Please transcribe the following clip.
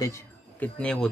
कितने होते।